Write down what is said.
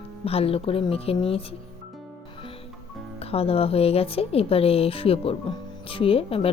ভালো করে মেখে নিয়েছি। খাওয়া দাওয়া হয়ে গেছে, এবারে শুয়ে পড়বো। শুয়ে এবার।